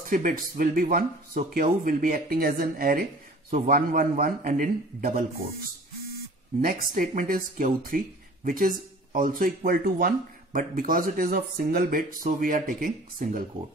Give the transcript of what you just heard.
Three bits will be 1, so Q will be acting as an array, so 1 1 1 and in double quotes. Next statement is Q3, which is also equal to 1, but because it is of single bit, so we are taking single quote.